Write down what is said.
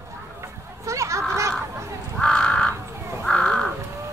それ危ないから。